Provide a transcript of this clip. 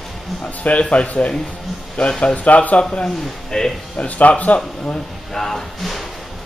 That's 35 seconds. Do you want to try the straps up then? Eh? Try the straps up? Nah.